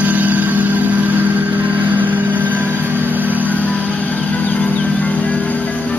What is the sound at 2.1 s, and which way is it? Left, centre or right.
Vehicle, right.